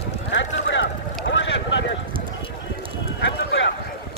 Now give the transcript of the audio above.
একজন করে। একজন করে।